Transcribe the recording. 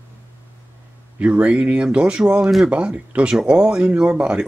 Uranium, those are all in your body. Those are all in your body.